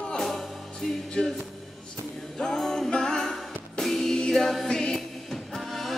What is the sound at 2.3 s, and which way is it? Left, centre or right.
Music, centre.